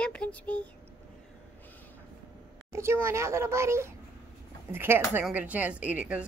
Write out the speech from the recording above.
Don't pinch me. Did you want out, little buddy? The cat's not gonna get a chance to eat it because it's